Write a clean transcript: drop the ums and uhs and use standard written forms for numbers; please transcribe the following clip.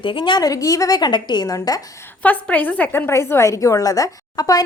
ഞാനൊരു give away conduct ചെയ്യുന്നുണ്ട്. First പ്രൈസും സെക്കൻഡ് പ്രൈസും ആയിരിക്കും ഉള്ളത്. അപ്പോൾ.